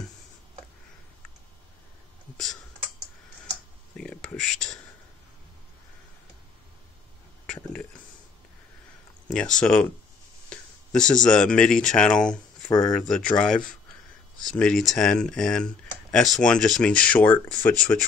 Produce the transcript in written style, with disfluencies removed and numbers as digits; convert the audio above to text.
Oops. I think I pushed, turned it. Yeah, so this is a MIDI channel for the drive. It's MIDI 10, and S1 just means short, Footswitch